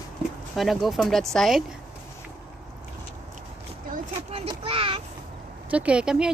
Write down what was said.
Wanna go from that side? Don't step on the grass. It's okay. Come here.